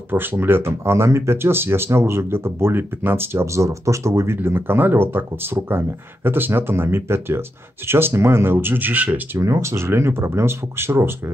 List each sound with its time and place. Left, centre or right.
0.1 s speech: right
9.4 s speech: right